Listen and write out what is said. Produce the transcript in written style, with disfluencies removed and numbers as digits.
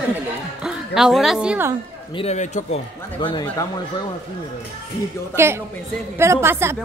Ahora sí va. Mire, ve, Choco, donde necesitamos el fuego aquí, mire. Sí, yo también lo pensé. Pero pasa.